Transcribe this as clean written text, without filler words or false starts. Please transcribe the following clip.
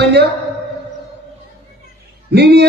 Manya? Nini.